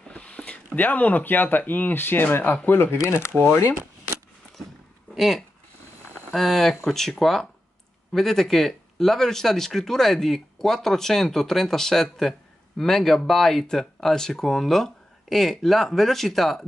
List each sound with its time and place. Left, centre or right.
0.1 s a sound: left
0.7 s speech: left
5.1 s speech: centre